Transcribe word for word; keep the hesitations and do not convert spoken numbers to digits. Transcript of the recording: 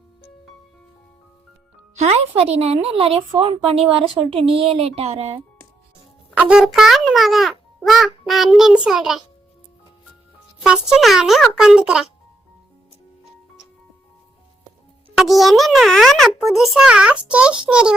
Hi Fareena, என்ன எல்லாரையும் phone பண்ணி வர சொல்லிட்டு நீயே லேட் ஆகிற? அது ஒரு காரணமாக தான். வா, நான் என்னன்னு சொல்றேன். ஃபர்ஸ்ட் நானு உட்காந்துக்கிறேன். அது என்னன்னா, நான் புதுசா ஸ்டேஷனரி.